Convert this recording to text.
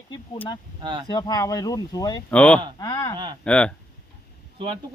คลิปคุณนะ เสื้อผ้าวัยรุ่นสวย โอ้ เออ ส่วนตุ๊ก